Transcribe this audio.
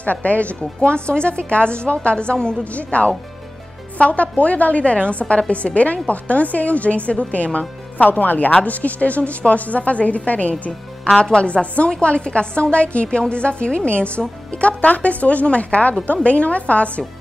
Estratégico com ações eficazes voltadas ao mundo digital. Falta apoio da liderança para perceber a importância e urgência do tema. Faltam aliados que estejam dispostos a fazer diferente. A atualização e qualificação da equipe é um desafio imenso e captar pessoas no mercado também não é fácil.